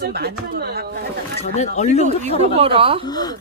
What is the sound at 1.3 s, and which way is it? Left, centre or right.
Speech, left.